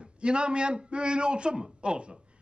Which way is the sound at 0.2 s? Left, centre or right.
Right.